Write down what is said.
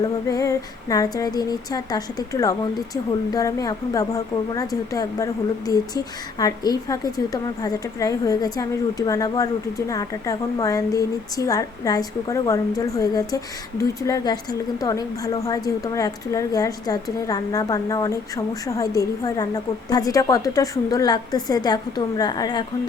ভালোভাবে নাড়াচাড়া দিয়ে নিচ্ছি, আর তার সাথে একটু লবণ দিচ্ছি। হলুদ আর আমি এখন ব্যবহার করব না, যেহেতু একবার হলুদ দিয়েছি। আর এই ফাঁকে যেহেতু আমার ভাজাটা প্রায় হয়ে গেছে, আমি রুটি বানাবো। আর রুটির জন্য আটাটা এখন ময়ান দিয়ে নিচ্ছি। আর রাইস কুকারে গরম জল হয়ে গেছে। দুই চুলার গ্যাস থাকলে কিন্তু অনেক ভালো হয়, যেহেতু আমার এক চুলার গ্যাস, যার জন্য রান্না বান্না অনেক সমস্যা হয়, দেরি হয় রান্না করতে। ভাজিটা কতটা সুন্দর লাগতেছে দেখো তোমরা। আর এখন।